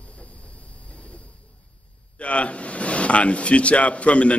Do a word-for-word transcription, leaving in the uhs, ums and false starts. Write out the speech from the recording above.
And future prominent.